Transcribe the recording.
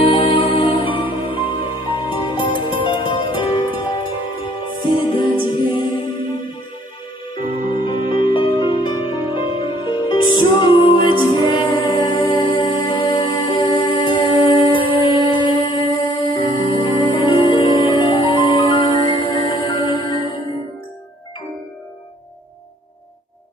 Wyda dźwięk, czuły dźwięk.